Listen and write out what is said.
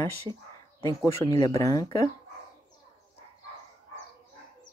Tem cochonilha branca.